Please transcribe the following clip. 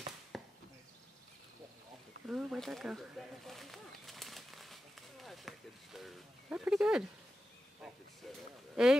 Ooh, where'd that go? That's pretty good. It ain't.